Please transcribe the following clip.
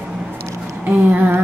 And